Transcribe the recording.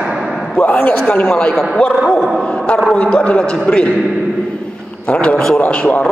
Banyak sekali malaikat. Warruh, ar-ruh itu adalah Jibril. Karena dalam surah Asy-Syu'ara.